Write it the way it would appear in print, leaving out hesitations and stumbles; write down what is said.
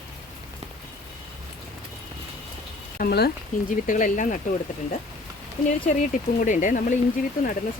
നമ്മൾ ഇഞ്ചി വിത്തുകളെല്ലാം നട്ടു കൊടുത്തിട്ടുണ്ട്. ഇനി ഒരു ചെറിയ ടിപ്പും കൂടെ ഉണ്ട്. നമ്മൾ ഇഞ്ചി വിത്ത് നടുന്ന